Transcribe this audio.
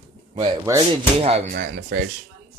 Wait, where did you have them at in the fridge?